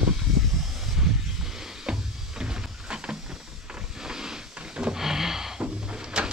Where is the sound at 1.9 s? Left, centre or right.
Right.